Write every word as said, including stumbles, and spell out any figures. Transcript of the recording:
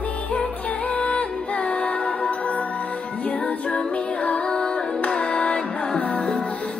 Your canvas, you draw me all night long.